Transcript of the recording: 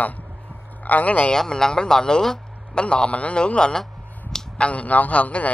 Ăn cái này á, mình ăn bánh bò nướng, bánh bò mà nó nướng lên á, ăn ngon hơn cái này.